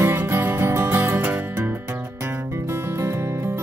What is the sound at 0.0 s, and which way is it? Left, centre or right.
Music, right.